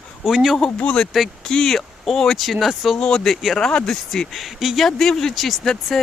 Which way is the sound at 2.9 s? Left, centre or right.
Centre.